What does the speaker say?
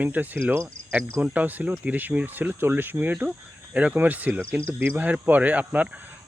ছিল 1 ঘন্টাও ছিল, 30 মিনিট ছিল, 40 মিনিটও এরকমের ছিল। কিন্তু বিবাহের পরে আপনার